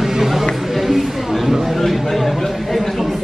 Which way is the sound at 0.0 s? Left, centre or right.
Centre.